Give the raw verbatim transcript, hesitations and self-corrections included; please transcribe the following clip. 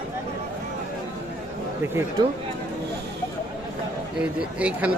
দেখি একটু, এই যে এইখান।